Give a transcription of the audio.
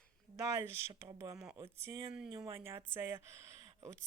Далі проблема оцінювання. Це є.